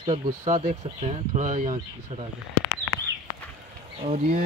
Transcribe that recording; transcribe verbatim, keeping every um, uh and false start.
इसका गुस्सा देख सकते हैं थोड़ा यहाँ सटा के। और ये।